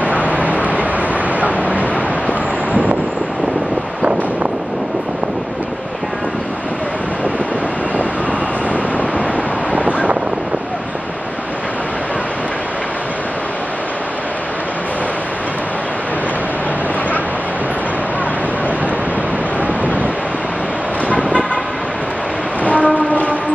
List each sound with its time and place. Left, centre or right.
0.0 s vehicle: right
9.8 s wind noise: right
21.1 s vehicle: left
22.7 s train: left